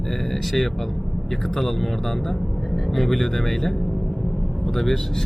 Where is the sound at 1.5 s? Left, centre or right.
Centre.